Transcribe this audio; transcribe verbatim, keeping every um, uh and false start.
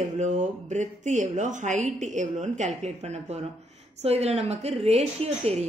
எவ்வளோ, பிரெத்து எவ்வளோ, ஹைட் எவ்வளோன்னு கால்குலேட் பண்ண போகிறோம். ஸோ இதில் நமக்கு ரேஷியோ தெரியும்.